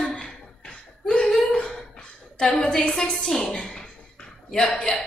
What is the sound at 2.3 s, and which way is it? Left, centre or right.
A woman's voice, centre.